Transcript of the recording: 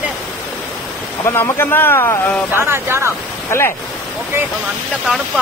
അപ്പൊ നമുക്കെന്നാ ചാടാം അല്ലേ? ഓക്കെ, നല്ല തണുപ്പാ.